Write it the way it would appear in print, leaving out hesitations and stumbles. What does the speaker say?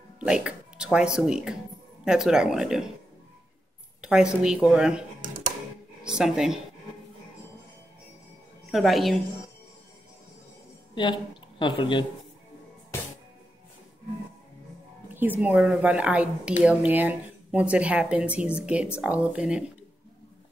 Like twice a week. That's what I want to do. Twice a week or something. What about you? Yeah, sounds pretty good. He's more of an idea man. Once it happens, he gets all up in it.